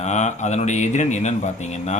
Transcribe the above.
அதனுடைய எதிரெண் என்னன்னு பார்த்தீங்கன்னா